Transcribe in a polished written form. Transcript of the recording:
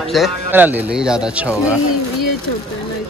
से मेरा ले ले, ज़्यादा अच्छा होगा। ये अच्छा होता है।